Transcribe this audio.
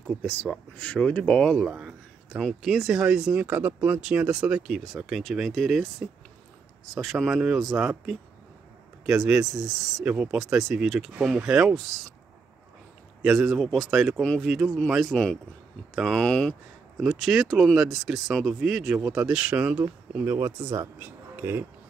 Pessoal, show de bola. Então, 15 raizinhos cada plantinha dessa daqui, pessoal. Quem tiver interesse, só chamar no meu zap, porque às vezes eu vou postar esse vídeo aqui como Reels e às vezes eu vou postar ele como um vídeo mais longo. Então, no título ou na descrição do vídeo eu vou estar deixando o meu WhatsApp, ok?